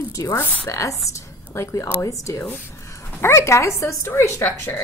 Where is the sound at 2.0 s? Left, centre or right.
Left.